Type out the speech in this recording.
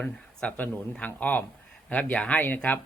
สนับสนุนทางอ้อมนะครับ อย่าให้นะครับ